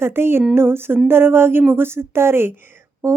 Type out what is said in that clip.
ಕಥೆಯನ್ನು ಸುಂದರವಾಗಿ ಮುಗಿಸುತ್ತಾರೆ.